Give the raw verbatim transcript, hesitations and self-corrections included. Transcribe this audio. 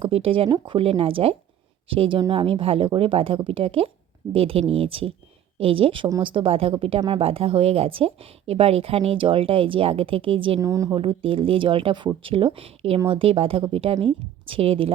কপিটা যেন খুলে না যায়, সেই জন্য আমি ভালো করে বাঁধাকপিটাকে বেঁধে নিয়েছি। এই যে সমস্ত বাঁধাকপিটা আমার বাঁধা হয়ে গেছে। এবার এখানে জলটা, এই যে আগে থেকেই যে নুন হলুদ তেল দিয়ে জলটা ফুটছিল, এর মধ্যেই বাঁধাকপিটা আমি ছেড়ে দিলাম।